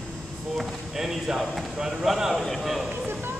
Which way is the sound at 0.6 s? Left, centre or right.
Centre.